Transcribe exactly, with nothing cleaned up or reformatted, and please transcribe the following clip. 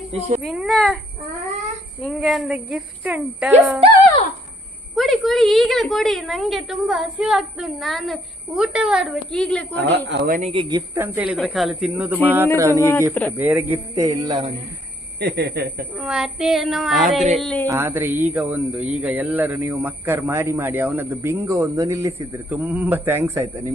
ವಿನ್ನ, ನಿಂಗೆ ಒಂದು ಗಿಫ್ಟ್ ಉಂಟು. ಕೊಡಿ ಕೊಡಿ, ಈಗಲೇ ಕೊಡಿ, ನಂಗೆ ತುಂಬಾ ಹಸಿವಾಗ್ತುಂಟು, ನಾನು ಊಟ ಮಾಡ್ಬೇಕು, ಈಗಲೇ ಕೊಡಿ. ಅವ- ಅವನಿಗೆ ಗಿಫ್ಟ್ ಅಂತ ಹೇಳಿದ್ರೆ ಖಾಲಿ ತಿನ್ನುದು ಮಾತ್ರ ಅವನಿಗೆ ಗಿಫ್ಟ್, ಬೇರೆ ಗಿಫ್ಟೇ ಇಲ್ಲ ಅವನಿಗೆ. ಮತ್ತೇನು ಮಾರ್ರೆ ಆದ್ರೆ ಇಲ್ಲಿ. ಆದ್ರೆ ಈಗ ಒಂದು, ಈಗ ಎಲ್ಲರೂ ನೀವು ಮಕ್ಕರ್ ಮಾಡಿ ಮಾಡಿ ಅವನದ್ದು ಬಿಂಗೋ ಒಂದು ನಿಲ್ಲಿಸಿದ್ರೆ ತುಂಬಾ thanks ಆಯ್ತಾ.